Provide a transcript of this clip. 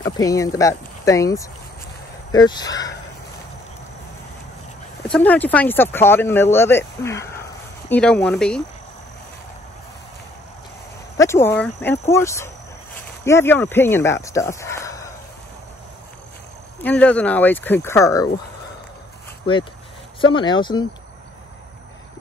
Opinions about things. Sometimes you find yourself caught in the middle of it. You don't want to be. But you are. And of course, you have your own opinion about stuff. And it doesn't always concur with someone else. And